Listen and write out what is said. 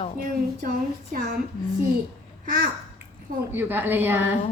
หนึ่ง สอง สาม สี่ ห้า หก อยู่กับอารยา